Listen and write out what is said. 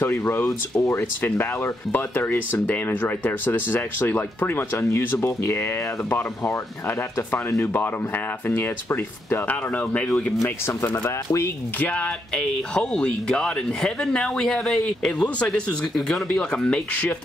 Cody Rhodes or it's Finn Balor, but there is some damage right there, so this is actually like pretty much unusable. Yeah, the bottom heart. I'd have to find a new bottom half, and yeah, it's pretty fucked up. I don't know, maybe we could make something of that. We got a holy God in heaven. Now we have a, it looks like this was going to be like a makeshift